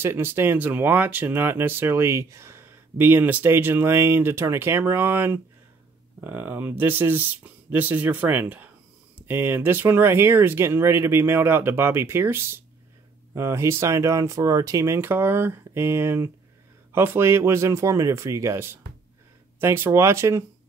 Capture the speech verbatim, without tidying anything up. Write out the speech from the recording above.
Sit in the stands and watch and not necessarily be in the staging lane to turn a camera on, um, this is this is your friend. And this one right here is getting ready to be mailed out to Bobby Pierce. Uh, he signed on for our Team In-Car, and hopefully it was informative for you guys. Thanks for watching.